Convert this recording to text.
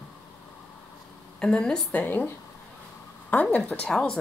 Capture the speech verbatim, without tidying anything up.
And then this thing, I'm gonna put towels